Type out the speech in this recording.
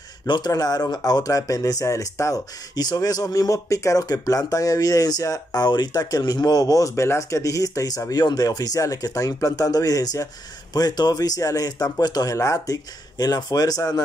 Los trasladaron a otra dependencia del Estado. Y son esos mismos pícaros que plantan evidencia. Ahorita que el mismo vos, Velázquez, dijiste y Sabillón de oficiales que están implantando evidencia, pues estos oficiales están puestos en la ATIC, en la Fuerza